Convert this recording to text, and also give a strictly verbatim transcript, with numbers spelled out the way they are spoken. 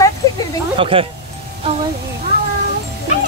Let's keep moving. Okay. Over there.